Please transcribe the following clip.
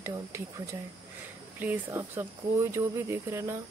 ठीक हो जाए। प्लीज़ आप सबको जो भी देख रहे हैं ना।